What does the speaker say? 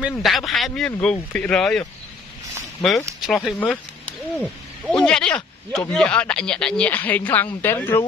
មានដៅប្រហែលមានគូភាគរយមើលឆ្លោះឲ្យមើលអូញាក់នេះជុំញាក់ដាក់ញាក់ដាក់ញាក់ហេងខ្លាំងមែនទែនគ្រូ។